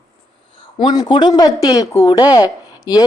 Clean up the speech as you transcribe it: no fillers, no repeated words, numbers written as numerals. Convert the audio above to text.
உன் குடும்பத்தில் கூட.